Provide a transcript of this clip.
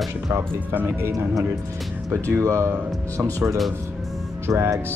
Actually, probably if I make 800-900, but do some sort of drag.